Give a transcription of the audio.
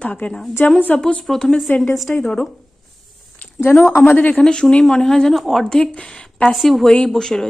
থাকে না। যেমন সাপোজ প্রথমে সেন্টেন্সটাই ধরো, যেন আমাদের এখানে শুনেই মনে হয় যেন অর্ধেক প্যাসিভ হয়েই বসে রয়েছে।